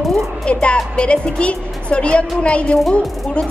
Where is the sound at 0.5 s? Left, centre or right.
Left.